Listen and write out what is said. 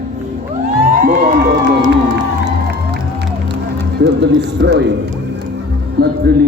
Law and order means we have to destroy, not really.